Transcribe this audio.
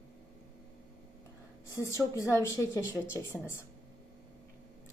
Siz çok güzel bir şey keşfedeceksiniz.